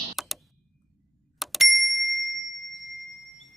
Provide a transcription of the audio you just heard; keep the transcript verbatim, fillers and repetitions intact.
(no speech)